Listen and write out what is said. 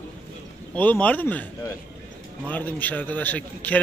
Oğlum Mardin mi? Evet. Mardin'miş arkadaşlar.